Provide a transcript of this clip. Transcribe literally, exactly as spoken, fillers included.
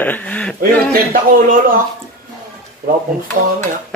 Uy, yung tenta ko, lolo ah. Wala ko pamusta kami ah.